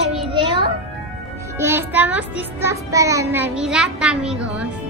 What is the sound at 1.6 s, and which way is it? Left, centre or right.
Music, centre.